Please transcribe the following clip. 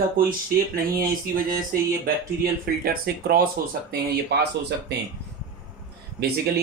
कोई शेप नहीं है, इसी वजह से ये बैक्टीरियल फिल्टर से क्रॉस हो सकते हैं, ये पास हो सकते हैं। बेसिकली।